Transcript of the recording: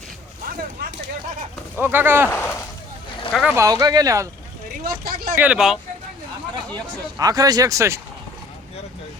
ओ काका, काका, भाव काय गेले आज? गेले भाव 1161.